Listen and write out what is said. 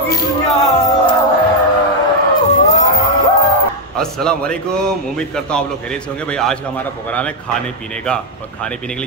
अस्सलाम वालेकुम, उम्मीद करता हूँ आप लोग खैरियत से होंगे। भाई आज का हमारा प्रोग्राम है खाने पीने का, और खाने पीने के लिए।